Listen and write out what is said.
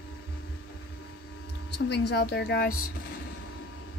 Something's out there, guys.